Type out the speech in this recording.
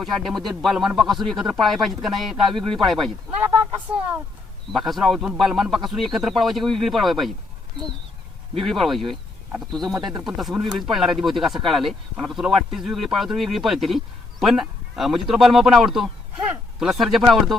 अड्ड्यामध्ये बलमान बकासूर एकत्र पळायला पाहिजेत का नाही, का वेगळी पळायला पाहिजेत? मला बकासूर आवडतो. बकासूर आवडतो, पण बलमान बकासूर एकत्र पळवायचे का वेगळी पळवायला पाहिजेत? वेगळी पळवायची होय. आता तुझं मत आहे तर, पण तसं पण वेगळीच पळणार आहे ती बहुतेक असं कळालंय. पण आता तुला वाटतेच वेगळी पळव तर वेगळी पळतेली. पण म्हणजे तुला बलमा पण आवडतो? हा. तुला सर्जा पण आवडतो.